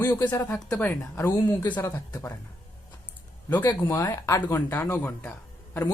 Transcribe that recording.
মুই ওকে ছাড়া থাকতে পারি না, আর ও মুখে ছাড়া থাকতে পারে না। লোকে ঘুমায় 8 ঘন্টা 9 ঘন্টা, আর।